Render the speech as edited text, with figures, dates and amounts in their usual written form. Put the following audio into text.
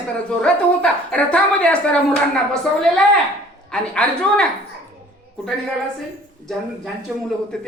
जो रथ होता, रथामध्ये असणाऱ्या मुलांना बसवलेला आहे आणि अर्जुन कुठे निघाला असेल? ज्यांचे मुलं होते ते.